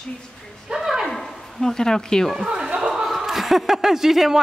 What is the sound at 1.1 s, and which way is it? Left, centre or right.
Bow-wow, centre.